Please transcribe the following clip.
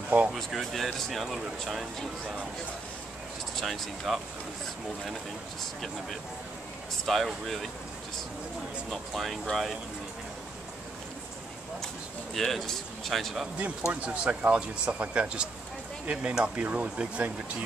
It was good, yeah, just a little bit of a change. It was just to change things up. It was more than anything, just getting a bit stale, really. Just not playing great. And yeah, just change it up. The importance of psychology and stuff like that, just it may not be a really big thing, but to